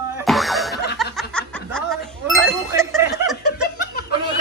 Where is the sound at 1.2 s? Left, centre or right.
Centre.